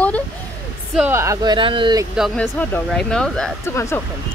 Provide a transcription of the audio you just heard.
So I go ahead and lick down this hot dog right now. Too much talking.